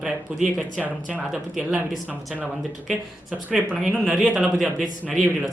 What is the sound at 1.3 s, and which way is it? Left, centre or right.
Speech, centre.